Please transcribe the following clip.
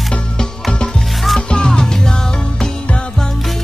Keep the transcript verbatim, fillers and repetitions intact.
Ilaw.